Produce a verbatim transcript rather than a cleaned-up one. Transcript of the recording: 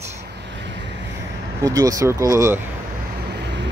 We'll do a circle of the